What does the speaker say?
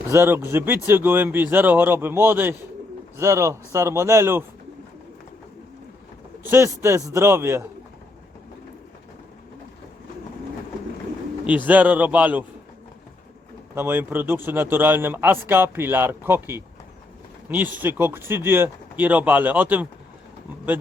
Zero grzybicy gołębi, zero choroby młodych, zero salmonelów. Czyste zdrowie. I zero robalów. Na moim produkcie naturalnym Aska Pilar Koki. Niszczy kokcydie i robale. O tym